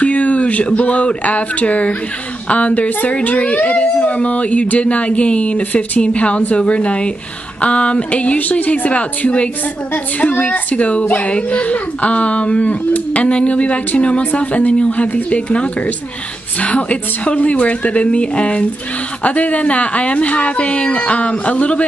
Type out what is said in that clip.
Huge bloat after their surgery. It is normal. You did not gain 15 pounds overnight. It usually takes about 2 weeks to go away. And then you'll be back to your normal self, and then you'll have these big knockers. So it's totally worth it in the end. Other than that, I am having a little bit